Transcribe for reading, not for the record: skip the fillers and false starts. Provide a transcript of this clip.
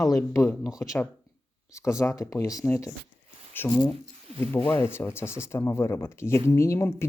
Мали б, ну хоча б сказати, пояснити, чому відбувається оця система вироботки. Як мінімум.